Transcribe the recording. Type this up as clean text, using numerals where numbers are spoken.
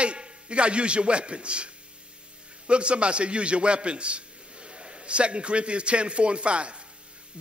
You got to use your weapons. Look, somebody said, use your weapons. 2 Corinthians 10, 4 and 5.